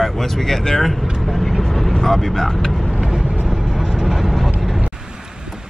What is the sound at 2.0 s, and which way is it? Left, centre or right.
Speech, centre.